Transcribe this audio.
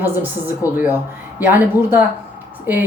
Hazımsızlık oluyor. Yani burada.